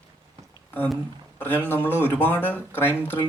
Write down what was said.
പറഞ്ഞാൽ നമ്മൾ ഒരുപാട് ക്രൈം ത്രിൽ.